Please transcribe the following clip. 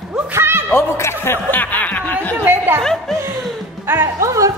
Bukan. Oh, bukan. Itu beda. Kamu baru